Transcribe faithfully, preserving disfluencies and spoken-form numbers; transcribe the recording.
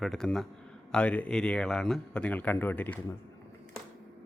എടുക്കുന്ന ആ ഒരു ഏരിയകളാണ് ഇപ്പോൾ നിങ്ങൾ കണ്ടുകൊണ്ടിരിക്കുന്നത്.